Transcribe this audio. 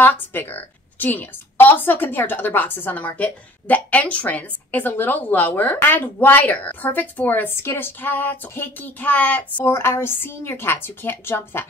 Box bigger. Genius. Also, compared to other boxes on the market, the entrance is a little lower and wider. Perfect for skittish cats, picky cats, or our senior cats who can't jump that.